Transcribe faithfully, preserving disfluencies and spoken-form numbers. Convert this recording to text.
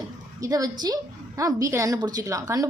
இதை வச்சு நான் பி கண்டுபிடிச்சிக்கலாம். கண்டு.